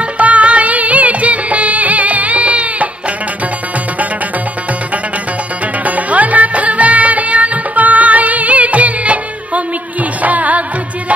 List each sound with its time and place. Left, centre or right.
0.0 s music: right
5.9 s music: right